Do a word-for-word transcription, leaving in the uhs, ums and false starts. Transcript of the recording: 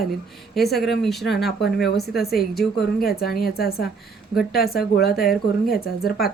हे सगळं मिश्रण आपण व्यवस्थित असं एकजीव करून घ्यायचं आणि याचा असा घट्ट असा गोळा तयार करून घ्यायचा. जर पातळ.